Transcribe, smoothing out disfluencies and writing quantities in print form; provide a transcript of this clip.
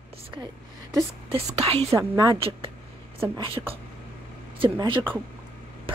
This guy is a magical.